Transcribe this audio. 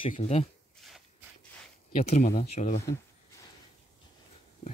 Bu şekilde yatırmadan şöyle bakın.